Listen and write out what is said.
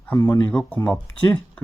할머니가 고맙지?